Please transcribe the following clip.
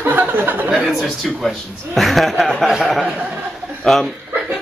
That answers two questions.